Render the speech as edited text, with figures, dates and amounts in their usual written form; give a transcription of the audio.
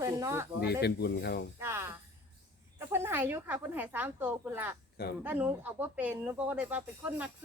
พิ่นเนาะ ดีเป็นบุญครับผม จ้าแต่เพิ่นใหายอยู่ค่ะเพิ่นใหายสามตัวพุ่นละ ครับ แต่หนูเอาบ่เป็นหนูบ่ได้ว่าเป็นคนมัก